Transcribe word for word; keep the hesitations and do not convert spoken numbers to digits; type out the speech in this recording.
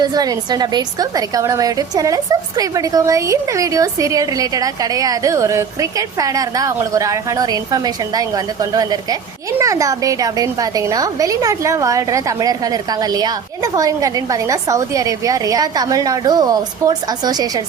Instant அப்டேட்ஸ்க்கு மறக்காம நம்ம YouTube சேனலை சப்ஸ்கிரைப் பண்ணிக்கோங்க. இந்த வீடியோ சீரியல் ரிலேட்டடாக கிடையாது. ஒரு கிரிக்கெட் ஃபேனாக இருந்தால் அவங்களுக்கு ஒரு அழகான ஒரு இன்ஃபர்மேஷன் தான் இங்கே வந்து கொண்டு வந்திருக்கேன். என்ன அந்த அப்டேட் அப்படின்னு பார்த்தீங்கன்னா, வெளிநாட்டில் வாழ்ற தமிழர்கள் இருக்காங்க இல்லையா? எந்த ஃபாரின் கண்ட்ரின்னு பார்த்தீங்கன்னா, Saudi Arabia, Riya Tamil Nadu sports association.